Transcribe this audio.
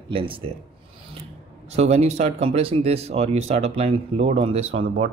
lens there. So when you start compressing this or you start applying load on this from the bottom,